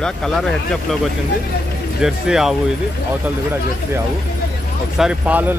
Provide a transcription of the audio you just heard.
Colour హెచ్ఎఫ్లోకి వచ్చింది. Jersey ఆవు ఇది, అవతలది కూడా జెర్సీ ఆవు. ఒకసారి పాలు.